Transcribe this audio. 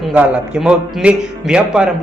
లభ్యమవుతుంది. వ్యాపారం.